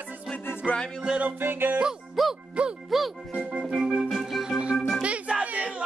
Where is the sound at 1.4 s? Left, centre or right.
Right.